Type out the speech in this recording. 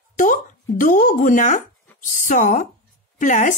तो 2 गुना 100 प्लस।